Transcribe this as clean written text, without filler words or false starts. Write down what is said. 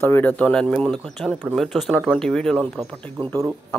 వీడియోతో నేను మీ ముందుకు వచ్చాను. ఇప్పుడు మీరు చూస్తున్నటువంటి వీడియోలోని ప్రాపర్టీ గుంటూరు.